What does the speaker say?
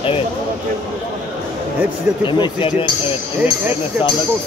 Evet. Hepsi de Türk boksu için. Evet, emeklerine Hepsi de Türk sağlık. boksu.